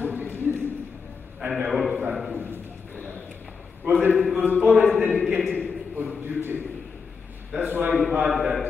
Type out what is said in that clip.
What it is. And I want to thank you for that. He was always dedicated on duty. That's why you heard that.